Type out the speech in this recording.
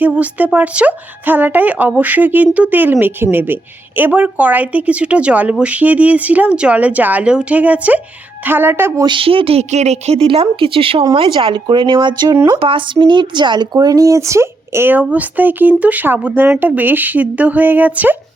বুঝতে পারছো, থালাটায় অবশ্যই কিন্তু তেল মেখে নেবে। এবার কড়াইতে কিছুটা জল বসিয়ে দিয়েছিলাম, জলে জালে উঠে গেছে। থালাটা বসিয়ে ঢেকে রেখে দিলাম কিছু সময় জাল করে নেওয়ার জন্য। 5 মিনিট জাল করে নিয়েছি। এই অবস্থায় কিন্তু সাবুদানাটা বেশ সিদ্ধ হয়ে গেছে।